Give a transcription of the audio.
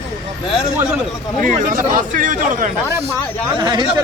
നേരെ. ഫസ്റ്റ് വെച്ച് കൊടുക്കണ്ടേ?